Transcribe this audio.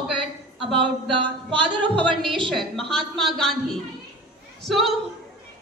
About the father of our nation, Mahatma Gandhi. So,